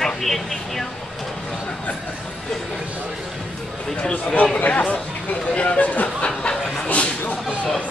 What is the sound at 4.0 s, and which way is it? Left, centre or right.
Speech, left.